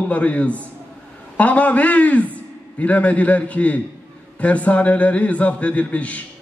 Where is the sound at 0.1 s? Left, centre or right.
Left.